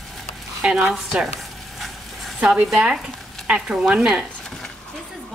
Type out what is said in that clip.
And I'll stir. So I'll be back after 1 minute. This is